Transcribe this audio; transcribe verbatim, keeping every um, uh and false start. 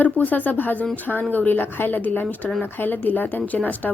खरपूस असा भाजून छान गौरीला खायला दिला, मिस्टरांना खायला दिला, त्यांचे नाश्ता.